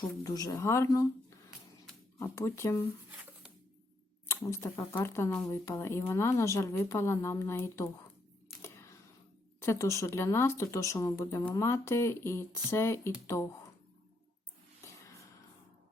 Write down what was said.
Дуже гарно, а потім ось така карта нам випала. І вона, на жаль, випала нам на итог. Це то, що для нас, то то, що ми будемо мати, і це итог.